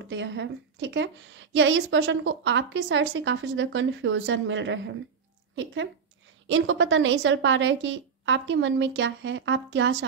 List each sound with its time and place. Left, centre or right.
0.0 s a woman's voice: right
6.4 s a woman's voice: right